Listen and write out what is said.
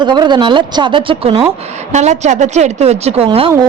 அதுக்கப்புறம் இதை நல்லா சதைச்சிக்கணும். நல்லா சதைச்சி எடுத்து வச்சுக்கோங்க. உங்கள்